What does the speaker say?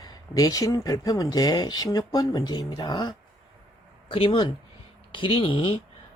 내신 별표 문제 16번 문제입니다. 그림은 기린이